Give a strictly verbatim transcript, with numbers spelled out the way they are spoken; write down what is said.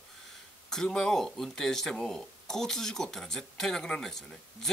車を運転しても交通事故ってのは絶対なくならないですよね。